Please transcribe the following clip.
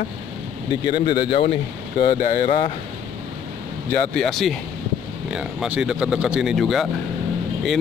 Dikirim tidak jauh nih ke daerah Jatiasih. Ya, masih dekat-dekat sini juga.